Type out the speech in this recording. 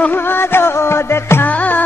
रो देखा।